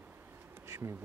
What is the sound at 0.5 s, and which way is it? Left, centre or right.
Bee, right.